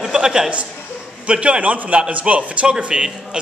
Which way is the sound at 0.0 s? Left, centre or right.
Centre.